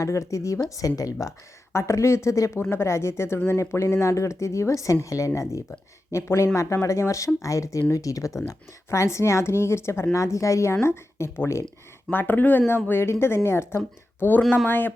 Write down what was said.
നാടുകടത്തിയ ദ്വീപ് cent Elba. Waterloo യുദ്ധത്തിലെ പൂർണ്ണ പരാജയത്തെ തുടർന്ന് നെപ്പോളിയനെ നാടുകടത്തിയ ദ്വീപ് സെൻറ്റ് ഹെലേന ദ്വീപ്. നെപ്പോളിയൻ മരണമടഞ്ഞ വർഷം 1821. ഫ്രാൻസിനെ ആധുനീകരിച്ച ഭരണാധികാരിയാണ് നെപ്പോളിയൻ. വാട്ടർലൂ എന്ന വേർഡിന്റെ തന്നെ അർത്ഥം പൂർണ്ണമായ